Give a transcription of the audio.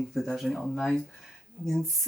Wydarzeń online, więc.